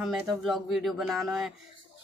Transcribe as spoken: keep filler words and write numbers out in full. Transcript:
हमें तो vlog video बनाना है।